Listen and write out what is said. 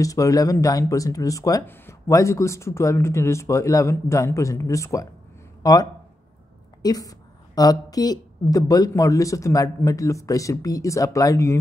Raised to power 11 dyne per centimeter square, Y is equals to 12 into 10 raised to power 11 dyne per centimeter square. Or if K, the bulk modulus of the metal of pressure P, is applied.